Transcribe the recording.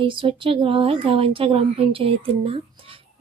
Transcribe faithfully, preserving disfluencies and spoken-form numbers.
स्वच्छ गावा गावांच्या ग्रामपंचायतींना.